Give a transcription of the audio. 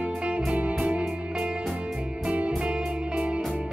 (no speech)